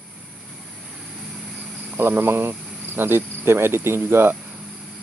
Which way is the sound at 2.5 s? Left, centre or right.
Centre.